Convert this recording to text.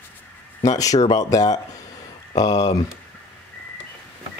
Not sure about that.